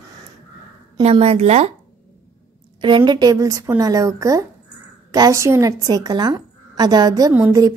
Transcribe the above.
நம்ம இதில் 2 table spoon அளவுக்கு கேஷ்யூ நட் சேர்க்கலாம், அதாவது முந்திரி.